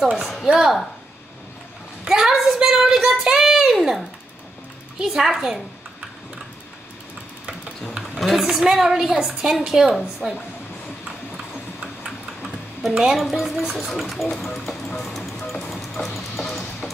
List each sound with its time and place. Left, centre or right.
0.0 s a woman's voice: centre
2.0 s a woman's voice: centre
8.2 s a woman's voice: centre
11.3 s horse: centre
13.0 s speech: centre
15.0 s vehicle: centre
15.6 s music: centre